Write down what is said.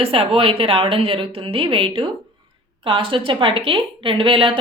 Above అయితే రావడం జరుగుతుంది వెయిట్. కాస్ట్ వచ్చేపాటికి 2000.